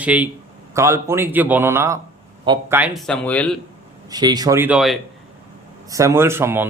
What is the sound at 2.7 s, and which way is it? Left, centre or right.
Speech, centre.